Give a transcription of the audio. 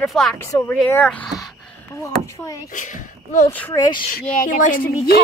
Fox over here. Little Trish. Little Trish. Yeah, he likes to be